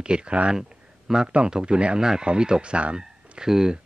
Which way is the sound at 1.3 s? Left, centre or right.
Centre.